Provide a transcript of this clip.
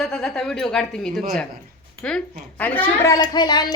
जाता जाता व्हिडिओ काढते मी तुमच्या. हं? आणि शुभ्राला खायला आणले.